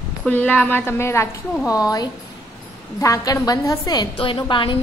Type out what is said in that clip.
ખુલ્લામાં તમે રાખ્યું હોય, ઢાંકણ બંધ હશે તો એનું પાણી.